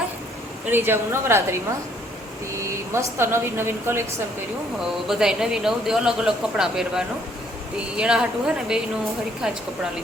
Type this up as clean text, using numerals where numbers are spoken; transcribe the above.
એની જાઉં નવરાત્રિમાં. તે મસ્ત નવીન નવીન કલેક્શન કર્યું. બધાય નવી નવ અલગ અલગ કપડાં પહેરવાનું. તે એના હાટું હે ને બેયનું હરખા જ કપડાં લીધા.